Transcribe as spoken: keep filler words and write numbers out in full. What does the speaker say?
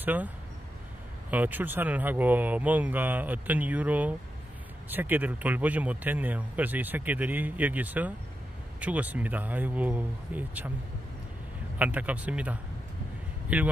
어, 출산을 하고 뭔가 어떤 이유로 새끼들을 돌보지 못했네요. 그래서 이 새끼들이 여기서 죽었습니다. 아이고, 참 안타깝습니다.